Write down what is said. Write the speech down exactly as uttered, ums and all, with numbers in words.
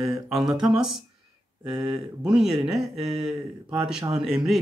Anlatamaz. Bunun yerine padişahın emriyle